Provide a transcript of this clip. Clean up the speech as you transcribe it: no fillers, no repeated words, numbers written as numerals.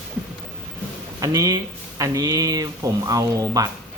อันนี้ผมเอาบัตร